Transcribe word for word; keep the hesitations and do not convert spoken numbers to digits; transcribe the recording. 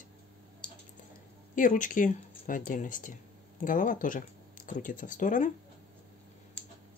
И ручки по отдельности. Голова тоже крутится в стороны.